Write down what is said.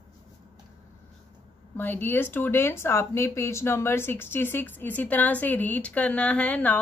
My dear students, आपने page number 66 इसी तरह से रीड करना है।